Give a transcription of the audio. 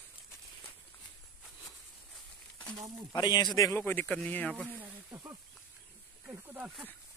अरे यहीं से देख लो, कोई दिक्कत नहीं है यहाँ पर।